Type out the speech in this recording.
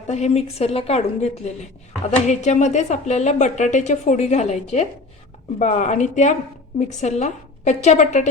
आता हे मिक्सरला काढून घेतलेलं आहे. आता ह्याच्यामध्येच आपल्याला बटाट्याच्या फोडी घालायचे आणि त्या मिक्सरला कच्च्या बटाट्या.